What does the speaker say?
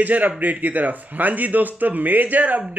Major update की तरफ। हाँ जी दोस्तों, मेजर अपडेट।